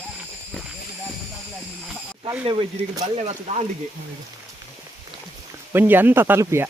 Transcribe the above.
ಒಂಜಿ ಅಂತ ತಲುಪಿಯ.